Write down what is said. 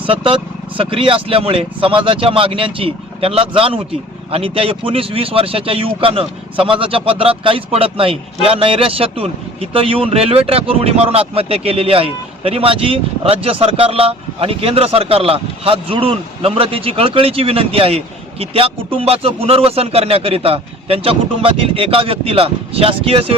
सतत सक्रिय असल्यामुळे समाजाच्या मागण्यांची त्यांना जाण होती आणि त्या 19-20 वर्षाच्या युवकानं समाजाच्या पदरात काहीच पडत नाही या नैराश्यातून इथं येऊन रेल्वे ट्रॅकवर उडी मारून आत्महत्या केलेली आहे. तरी माझी राज्य सरकारला आणि केंद्र सरकारला हात जोडून नम्रतेची, कळकळीची विनंती आहे की त्या कुटुंबाचं पुनर्वसन करण्याकरिता त्यांच्या कुटुंबातील एका व्यक्तीला शासकीय सेवे.